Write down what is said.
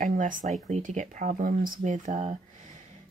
I'm less likely to get problems with